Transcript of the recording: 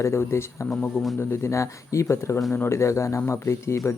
ಬರೆದ ಉದ್ದೇಶ ನಮ್ಮ ಮಗು ಮುಂದೊಂದು ದಿನ ಈ ಪತ್ರಗಳನ್ನು ನೋಡಿದಾಗ ನಮ್ಮ ಪ್ರೀತಿ ಬಗ್ಗೆ.